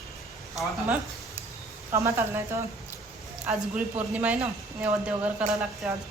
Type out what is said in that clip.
मग कामात आलं नाही तर आज गुढी पौर्णिमा आहे ना, नैवेद्य वगैरे करावं लागते आज.